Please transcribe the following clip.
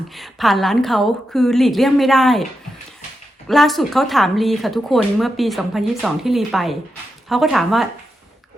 ผ่านร้านเขาคือหลีกเลี่ยงไม่ได้ ล่าสุดเขาถามลีค่ะทุกคนเมื่อปี 2022 ที่ลีไป เขาก็ถามว่า